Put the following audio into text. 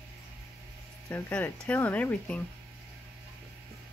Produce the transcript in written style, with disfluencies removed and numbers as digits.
Still got a tail and everything.